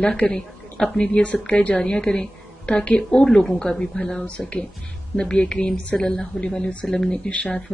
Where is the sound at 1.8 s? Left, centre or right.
Left.